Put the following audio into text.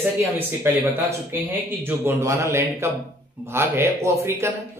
जैसा कि हम इससे पहले बता चुके हैं कि जो गोंडवाना लैंड का भाग है वो अफ्रीकन है।